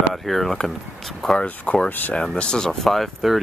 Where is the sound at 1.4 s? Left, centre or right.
Left.